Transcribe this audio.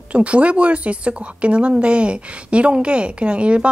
좀 부해 보일 수 있을 것 같기는 한데 이런 게 그냥 일반